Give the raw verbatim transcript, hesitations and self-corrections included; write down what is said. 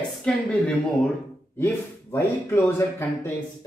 X can be removed if Y closure contains.